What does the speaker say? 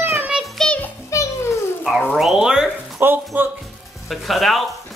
My favorite thing. A roller? Oh, look, a cutout.